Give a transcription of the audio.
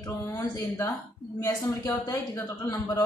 Electrons in the mass number क्या होता है? It is the total number.